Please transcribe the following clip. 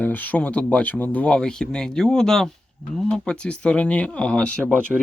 Що ми тут бачимо? Два вихідних діода. Ну, по цій стороні, ага, ще бачу.